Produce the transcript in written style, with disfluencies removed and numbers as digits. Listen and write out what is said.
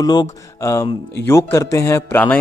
लोग योग करते हैं, प्राणायाम।